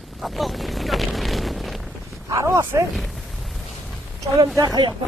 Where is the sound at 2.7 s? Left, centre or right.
Right.